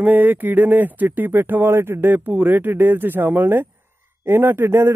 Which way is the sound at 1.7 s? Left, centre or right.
Right.